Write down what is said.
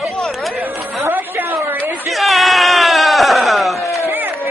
Rush Hour is Yeah!